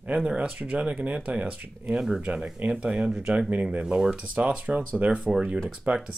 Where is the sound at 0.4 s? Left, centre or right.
Right.